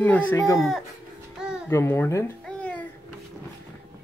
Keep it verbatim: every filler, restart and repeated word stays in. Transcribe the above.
You gonna say good, good morning?